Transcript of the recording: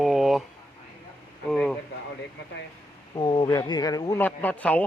เออ ก็เอาเหล็กมาใส่ โอ้แบบนี้ก็ได้อู้น็อตเสา